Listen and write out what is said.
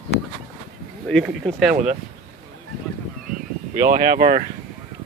You can stand with us. We all have our.